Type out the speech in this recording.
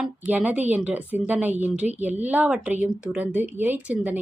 எனது என்ற சிந்தனையின்றி எல்லாவற்றையும் துறந்து இறை சிந்தனை.